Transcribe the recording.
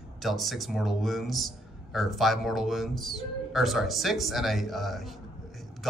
Dealt 6 mortal wounds, or 5 mortal wounds, or sorry, 6, and I got